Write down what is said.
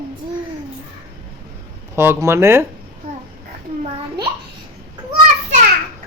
Fog মানে? মানে কুয়াশা।